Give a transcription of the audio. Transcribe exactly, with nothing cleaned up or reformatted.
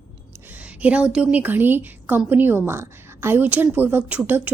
હીરા ઉદ્યોગની ઘણી કંપનીઓમાં આયોજનપૂર્વક છૂટક.